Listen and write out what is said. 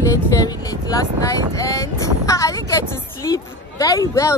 Late, very late last night, and I didn't get to sleep very well.